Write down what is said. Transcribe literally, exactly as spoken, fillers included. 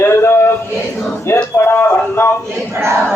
ஏதும் ஏற்படா வண்ணம்.